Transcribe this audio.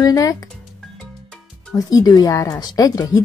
Ülnek, az időjárás egyre.